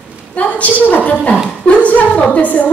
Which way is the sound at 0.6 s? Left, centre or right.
Left.